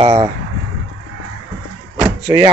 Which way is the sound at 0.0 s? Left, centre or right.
Centre.